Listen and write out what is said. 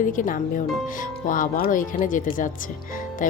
এদিকে নামবেও না, ও আবার ওইখানে যেতে যাচ্ছে। তাই।